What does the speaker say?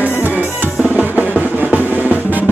(no speech)